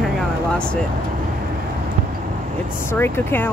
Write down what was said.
Hang on, I lost it. It's Suicoke.